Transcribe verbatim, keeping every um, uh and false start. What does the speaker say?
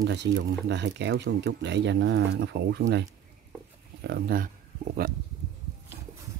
Chúng ta sử dụng, chúng ta hơi kéo xuống một chút để cho nó nó phủ xuống đây, rồi chúng ta buộc lại.